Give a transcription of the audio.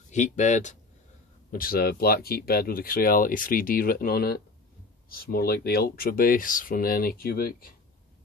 Heatbed, which is a black heatbed with the Creality 3D written on it. It's more like the Ultra Base from the Anycubic.